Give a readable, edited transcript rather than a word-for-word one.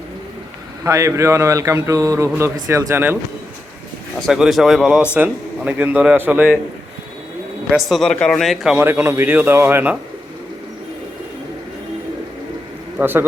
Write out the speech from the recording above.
Hi everyone, welcome to Ruhul official channel. আশা করি সবাই ভালো আছেন। অনেকদিন ধরে আসলে ব্যস্ততার কারণে খামারে কোনো ভিডিও দেওয়া হয় না। তো আশা